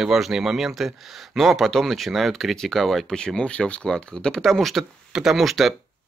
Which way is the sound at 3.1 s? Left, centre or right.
Centre.